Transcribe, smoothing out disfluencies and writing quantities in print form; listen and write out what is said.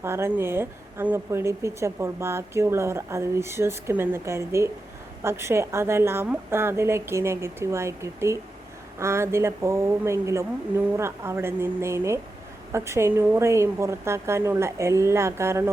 പറഞ്ഞ് അങ്ങ് പിടിപ്പിച്ചപ്പോൾ ബാക്കിയുള്ളവർ അത് വിശ്വസിക്കുമെന്ന് കരുതി. പക്ഷേ അതെല്ലാം ആദിലയ്ക്ക് നെഗറ്റീവായി കിട്ടി. ആദില പോവുമെങ്കിലും നൂറ അവിടെ നിന്നേനെ. പക്ഷേ നൂറയും പുറത്താക്കാനുള്ള എല്ലാ കാരണവും.